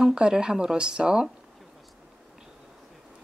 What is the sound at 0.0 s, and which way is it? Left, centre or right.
A woman's voice, centre.